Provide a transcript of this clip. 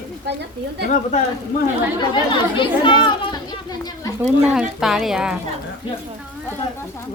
Lub nag tas li as.